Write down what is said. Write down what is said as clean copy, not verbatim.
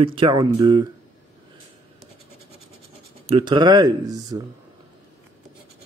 Le 42. Le 13.